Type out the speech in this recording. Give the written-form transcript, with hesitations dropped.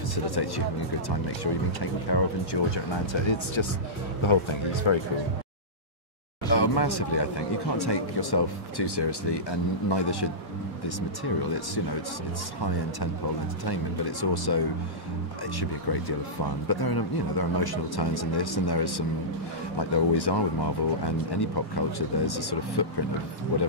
Facilitates you having a good time, make sure you've been taken care of in Georgia, Atlanta. It's just the whole thing. It's very cool. Oh, massively, I think. You can't take yourself too seriously, and neither should this material. It's, you know, it's high-end tentpole entertainment, but it's also, it should be a great deal of fun. But there are, you know, there are emotional turns in this, and there is some, like there always are with Marvel and any pop culture, there's a sort of footprint of whatever.